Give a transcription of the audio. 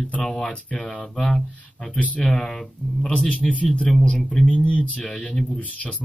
Фильтровать, да, то есть различные фильтры можем применить, я не буду сейчас.